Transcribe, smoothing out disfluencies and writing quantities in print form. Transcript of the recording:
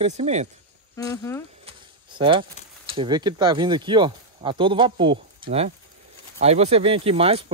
Crescimento. Certo? Você vê que ele tá vindo aqui, ó, a todo vapor, né? Aí você vem aqui mais